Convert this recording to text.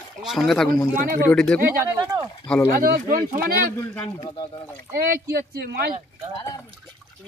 সঙ্গে থাকুন বন্ধুরা, ভিডিওটি দেখুন, ভালো লাগবে। এই কি হচ্ছে মাছ?